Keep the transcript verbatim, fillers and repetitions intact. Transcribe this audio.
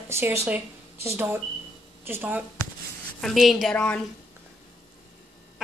Seriously, just don't. Just don't. I'm being dead on.